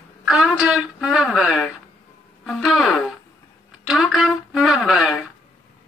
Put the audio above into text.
Counter number 2, token number.